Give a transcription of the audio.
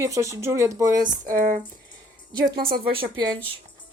Pieprzać Juliet, bo jest 19:25.